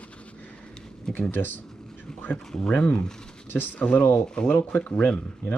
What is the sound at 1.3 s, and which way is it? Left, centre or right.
Speech, left.